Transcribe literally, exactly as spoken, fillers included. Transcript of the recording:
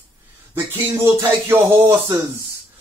The king will take your horses.